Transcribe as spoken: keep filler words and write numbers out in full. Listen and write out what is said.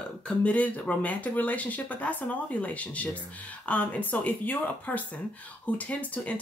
committed romantic relationship, but that's in all relationships. Yeah. Um, and so if you're a person who tends to enter